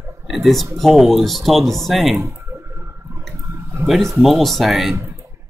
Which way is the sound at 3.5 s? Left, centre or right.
Right.